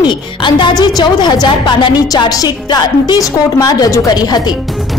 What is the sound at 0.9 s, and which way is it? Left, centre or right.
A woman's voice, left.